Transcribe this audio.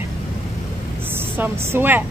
Some sweat.